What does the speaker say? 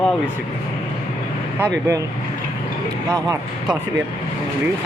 ว่าวิสิพาไปเบิ่ง ว่าฮอดช่อง 11 หรือ